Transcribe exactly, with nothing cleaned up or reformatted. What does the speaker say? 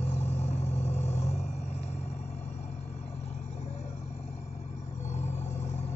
(no speech)